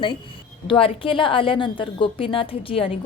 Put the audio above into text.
नाही. द्वारकेला आल्यानंतर गोपीनाथजी आणि.